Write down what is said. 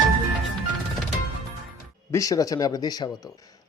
বিশ্ব রচনায় আপনাদের স্বাগত।